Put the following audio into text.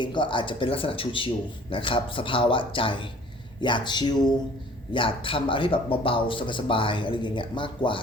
งก็อาจจะเป็นลักษณะชิวๆนะครับ สภาวะใจ อยากชิลอยากทำอะไรที่แบบเบาๆสบายๆอะไรอย่างเงี้ยมากกว่า